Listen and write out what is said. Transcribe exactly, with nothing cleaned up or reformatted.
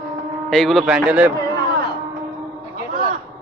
এইগুলো প্যান্ডেলের।